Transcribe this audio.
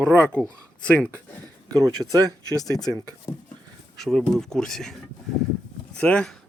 Оракул, цинк. Коротше, це чистий цинк. Щоб ви були в курсі. Це.